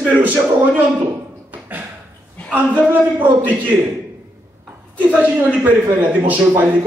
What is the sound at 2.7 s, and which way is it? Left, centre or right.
A man's voice, right.